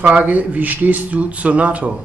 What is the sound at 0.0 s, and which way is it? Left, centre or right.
Speech, centre.